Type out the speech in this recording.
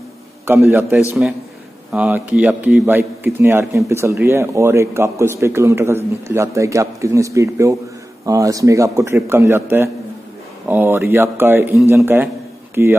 का मिल जाता है इसमें कि आपकी बाइक कितने RPM पे चल रही है, और एक आपको इस पर किलोमीटर का मिल जाता है कि आप कितनी स्पीड पे हो। इसमें एक आपको ट्रिप का मिल जाता है, और ये आपका इंजन का है कि।